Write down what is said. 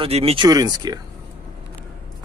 Мичуринске.